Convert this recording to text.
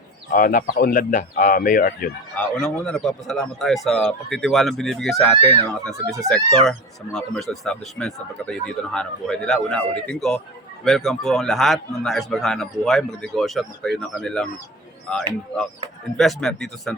Napakaunlad na, Mayor Artjun. Unang-una, nagpapasalamat tayo sa pagtitiwalang binibigay sa atin ng mga sa business sector, sa mga commercial establishments na pagkatayo dito ng hanap buhay nila. Una, ulitin ko, welcome po ang lahat ng nais maghanap buhay, magnegosyo at magtayo ng kanilang investment dito sa